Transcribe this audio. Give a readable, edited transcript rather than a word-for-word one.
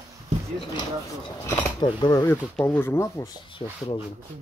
Так, давай этот положим на пол сейчас сразу.